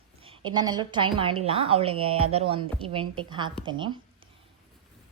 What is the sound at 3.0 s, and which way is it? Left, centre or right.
Speech, right.